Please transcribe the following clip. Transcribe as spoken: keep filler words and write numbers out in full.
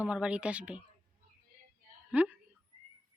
তোমার বাড়িতে আসবে? হুম?